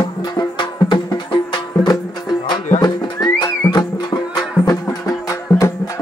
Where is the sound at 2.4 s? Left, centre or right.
Left.